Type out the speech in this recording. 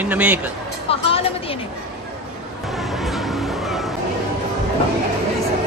මෙන්න මේක. පහළම තියෙන එක.